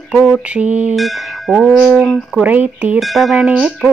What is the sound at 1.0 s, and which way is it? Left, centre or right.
Speech, centre.